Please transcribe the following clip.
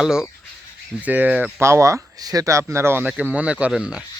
ভালো যে পাওয়া, সেটা আপনারা অনেকে মনে করেন না।